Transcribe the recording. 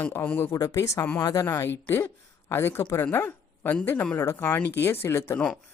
அவங்க கூட போய் சமாதானம் ஆயிட்டு அதுக்கப்புறம் தான் வந்து நம்மளோட காணிக்கையை செலுத்தணும்.